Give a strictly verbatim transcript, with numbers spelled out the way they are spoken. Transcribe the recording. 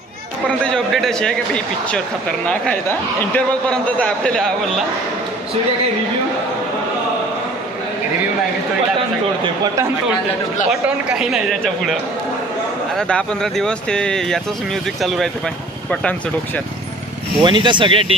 पर्यंतची अपडेट अशी आहे की ही पिक्चर खतरनाक आहे. आता इंटरवल पर्यंत तर आपल्याला आवडला. सूर्या, काही रिव्ह्यू? रिव्ह्यू नाही. पठाण तोडते, पठाण तोडते, पठाण काही नाही त्याच्या पुढं. आता दहा पंधरा दिवस ते याचंच म्युझिक चालू राहते पाय पठाणचं डोक्यात. वनीचा सगळ्यात.